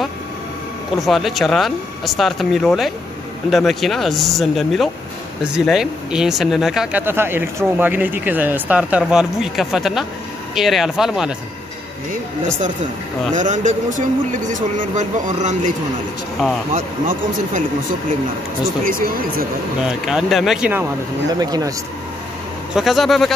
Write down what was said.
ቁልፏ አለች። Run start የሚለው ላይ እንደ መኪና እዝዝ እንደሚለው እዚህ ላይም ይሄን ስንነካ ቀጥታ electromagnetic starter valve ይከፈትና air ያልፋል ማለት ነው። ይሄ ለ start ነው። ለ run ደግሞ ሲሆን ሁል ጊዜ solenoid valve on run ላይ ትሆናለች። ማቆም ስንፈልግ ነው stop ላይ የምናደርገው። Stop ላይ ሲሆን ይዘጋል። በቃ እንደ መኪና ማለት ነው። እንደ መኪና system። So ከዛ በመቀጠል